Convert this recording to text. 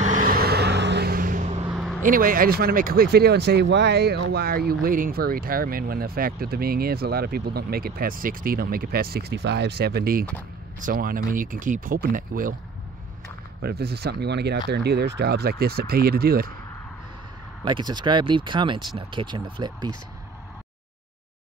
Anyway, I just want to make a quick video and say, why, oh, why are you waiting for retirement when the fact of the being is a lot of people don't make it past 60, don't make it past 65, 70, so on. I mean, you can keep hoping that you will. But if this is something you want to get out there and do, there's jobs like this that pay you to do it. Like and subscribe, leave comments, and I'll catch you on the flip. Peace.